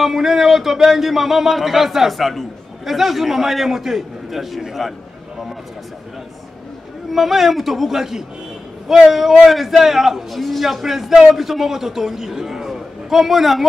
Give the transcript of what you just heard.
Monene oyo tobengi Mama Marthe Kasalu, eza lisusu Mama Yemo te. Mama Yemo tobukaki oyo eza ya président oyo biso moko totongi, nkombo na yango.